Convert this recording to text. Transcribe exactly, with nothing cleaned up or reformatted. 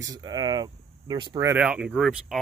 Uh, they're spread out in groups.